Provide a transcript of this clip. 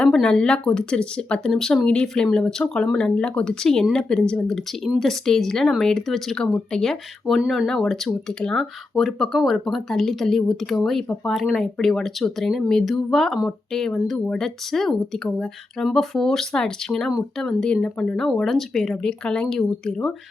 குழம்பு நல்லா கொதிச்சிருச்சு. 10 நிமிஷம் மீடியம் ஃப்ளேமில் வச்சோம். குழம்பு நல்லா கொதிச்சு எண்ணெய் பிரிஞ்சு வந்துடுச்சு. இந்த ஸ்டேஜில் நம்ம எடுத்து வச்சுருக்க முட்டையை ஒன்று ஒன்றா உடச்சி ஊற்றிக்கலாம். ஒரு பக்கம் ஒரு பக்கம் தள்ளி தள்ளி ஊற்றிக்கோங்க. இப்போ பாருங்கள் நான் எப்படி உடச்சி ஊற்றுறேன்னு. மெதுவாக முட்டையை வந்து உடச்சி ஊற்றிக்கோங்க. ரொம்ப ஃபோர்ஸாக அடிச்சிங்கன்னா முட்டை வந்து என்ன பண்ணுன்னா உடஞ்சி போயிடும், அப்படியே கலங்கி ஊற்றிடும்.